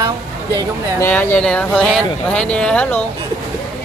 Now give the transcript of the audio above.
Gì không nè. Nè, vậy nè, hờ hen hết luôn.